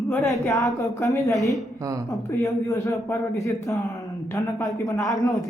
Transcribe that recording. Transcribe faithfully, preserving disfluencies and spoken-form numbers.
बरं आहे, ते आग कमी झाली. हां. फक्त एक दिवस परवा दिवशी ठणक आलती, पण आग नव्हती.